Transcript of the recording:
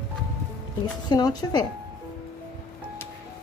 Isso se não tiver.